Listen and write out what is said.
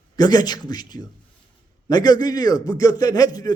Göke çıkmış diyor. Ne gökü diyor? Bu gökten hepsini.